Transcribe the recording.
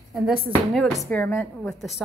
And this is a new experiment with the